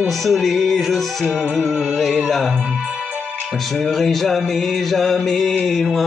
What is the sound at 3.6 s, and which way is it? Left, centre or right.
Music, centre.